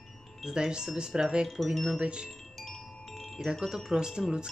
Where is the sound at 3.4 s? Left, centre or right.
Centre.